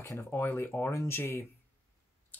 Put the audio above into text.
Kind of oily, orangey.